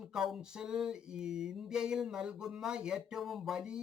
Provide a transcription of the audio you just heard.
council ഇന്ത്യയിൽ നൽകുന്ന ഏറ്റവും വലിയ